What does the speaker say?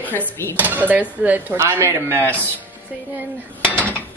Crispy. So there's the tortilla. I made a mess. Satan.